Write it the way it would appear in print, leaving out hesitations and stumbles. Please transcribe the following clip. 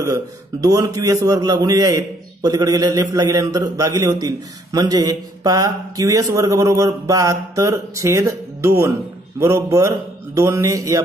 2 QS वर्गला गुणिले आहेत, पलीकडे गेल्या लेफ्टला गेल्यानंतर भागिले होतील. म्हणजे पहा, QS वर्ग बरोबर 72/2 बरोबर 2 ने या.